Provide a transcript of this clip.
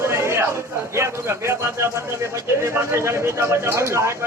1 રૂપિયા, 2, 5, 10, 15, 20, 25, 30, 35, 40, 45, 50, 50, 60.